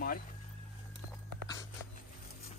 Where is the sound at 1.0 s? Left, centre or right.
Right.